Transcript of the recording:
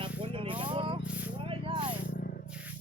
ฝนอยู่นี่ก็ทน ยาย